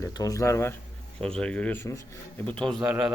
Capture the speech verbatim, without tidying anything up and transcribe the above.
Tozlar var. Tozları görüyorsunuz. E bu tozlar.